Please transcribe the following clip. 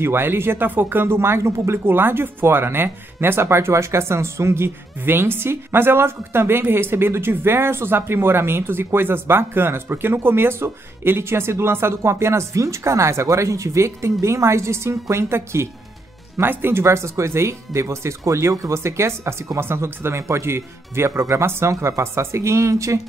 A LG tá focando mais no público lá de fora, né? Nessa parte eu acho que a Samsung vence, mas é lógico que também vem recebendo diversos aprimoramentos e coisas bacanas, porque no começo ele tinha sido lançado com apenas 20 canais, agora a gente vê que tem bem mais de 50 aqui. Mas tem diversas coisas aí, daí você escolher o que você quer, assim como a Samsung você também pode ver a programação que vai passar a seguinte.